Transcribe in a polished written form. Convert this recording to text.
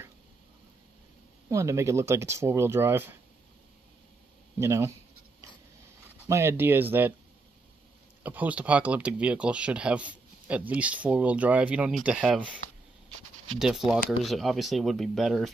Wanted to make it look like it's four-wheel drive. You know. My idea is that a post-apocalyptic vehicle should have at least four-wheel drive. You don't need to have diff lockers. Obviously, it would be better if